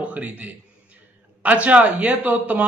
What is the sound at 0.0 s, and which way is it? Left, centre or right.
A man's voice, right.